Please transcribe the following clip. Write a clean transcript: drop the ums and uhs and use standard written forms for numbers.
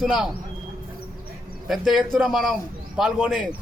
పెద్ద ఎత్తున మనం పాల్గొని.